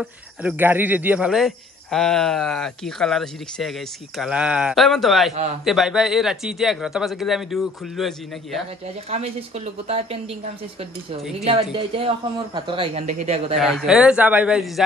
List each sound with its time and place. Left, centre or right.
0.0 s speech: centre
8.8 s speech: centre
13.6 s speech: centre